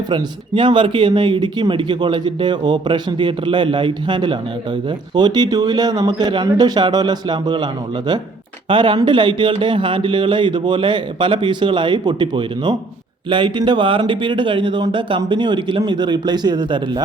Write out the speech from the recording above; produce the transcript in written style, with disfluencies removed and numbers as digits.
Friends, ഞാൻ work ചെയ്യുന്ന Idukki medical കോളേജിന്റെ ഓപ്പറേഷൻ തിയേറ്ററിലെ ലൈറ്റ് ഹാൻഡിലാണ് കേട്ടോ ഇത്. OT2 നമുക്ക് രണ്ട് ഷാഡോലെസ് ലാമ്പുകളാണ് ഉള്ളത്. ആ രണ്ട് ലൈറ്റുകളുടെയും ഹാൻഡിലുകൾ ഇതുപോലെ പല പീസുകളായി പൊട്ടിപ്പോയിരുന്നു. ലൈറ്റിന്റെ വാറണ്ടി പീരീഡ് കഴിഞ്ഞതുകൊണ്ട് കമ്പനി ഒരിക്കലും ഇത് റീപ്ലേസ് ചെയ്ത് തരില്ല.